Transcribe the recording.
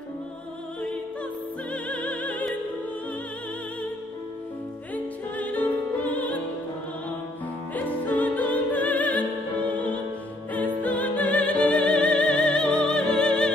Aita zenuen, etxera joanda, esan omen du, ez da nere.